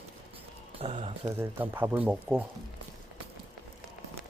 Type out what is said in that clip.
그래서 일단 밥을 먹고.